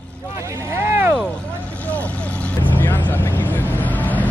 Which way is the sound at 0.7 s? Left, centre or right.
Right.